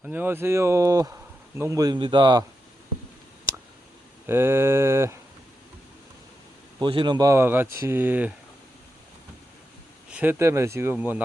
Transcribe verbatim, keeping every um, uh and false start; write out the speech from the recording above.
안녕하세요, 농부입니다. 에, 보시는 바와 같이 새 때문에 지금 뭐.